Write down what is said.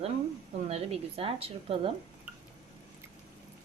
Bunları bir güzel çırpalım.